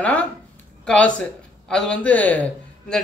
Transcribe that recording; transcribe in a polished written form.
காசு அது வந்து இந்த.